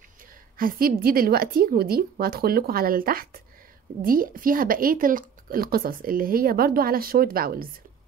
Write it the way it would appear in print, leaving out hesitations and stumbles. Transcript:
هسيب دي دلوقتي ودي وهدخل لكم على اللي تحت. دي فيها بقية القصص اللي هي برضو على ال short vowels.